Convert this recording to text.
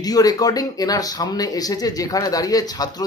Video recording এনার সামনে এসেছে, যেখানে দাঁড়িয়ে ছাত্র।